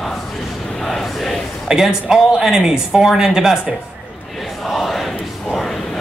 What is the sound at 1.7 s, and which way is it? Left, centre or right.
Speech, centre.